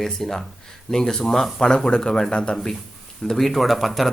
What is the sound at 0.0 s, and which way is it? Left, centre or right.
Speech, centre.